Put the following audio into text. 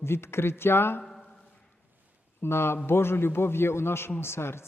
Відкриття на Божу любов є у нашому серці.